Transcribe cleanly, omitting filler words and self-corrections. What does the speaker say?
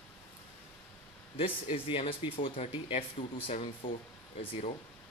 This is the MSP430 F22740.